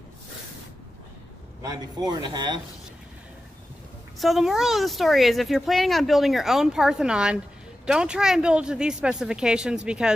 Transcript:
94 and a half. So the moral of the story is, if you're planning on building your own Parthenon, don't try and build to these specifications because